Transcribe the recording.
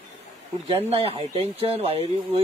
पूण जेन्ना हे हायटेन्शन वायरी.